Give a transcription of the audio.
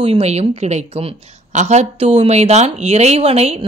தூய்மையும் கிடைக்கும். அகத்தூய்மைதான் இறைவனை.